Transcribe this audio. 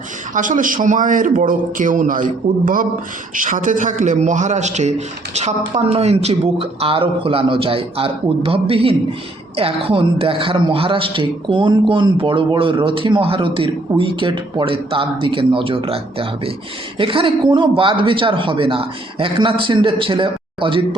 আসলে সময়ের বড় কেউ নয়, উদ্ভব সাথে থাকলে মহারাষ্ট্রে 56 ইঞ্চি বুক আরও ফোলানো যায়। আর উদ্ভববিহীন এখন দেখার মহারাষ্ট্রে কোন কোন বড় বড় রথী মহারথীর উইকেট পড়ে তার দিকে নজর রাখতে হবে। এখানে কোনো বাদ বিচার হবে না। একনাথ শিন্ডের ছেলে অজিত।